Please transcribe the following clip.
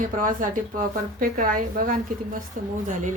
हे प्रवासासाठी परफेक्ट आहे. बघा आणि किती मस्त मऊ झालेले.